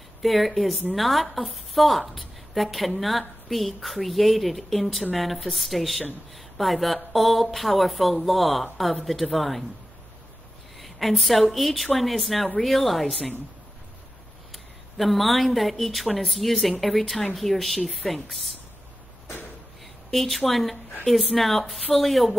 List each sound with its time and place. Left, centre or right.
0.2 s a woman's voice: centre
10.8 s a woman's voice: centre
14.5 s a woman's voice: centre
20.1 s a woman's voice: centre